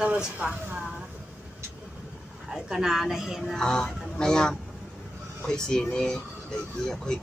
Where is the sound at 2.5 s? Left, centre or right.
Centre.